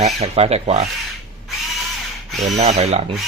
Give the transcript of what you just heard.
Track ซ้าย track ขวา เดินหน้าถอยหลัง